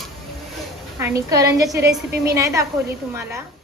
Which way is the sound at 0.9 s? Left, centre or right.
Centre.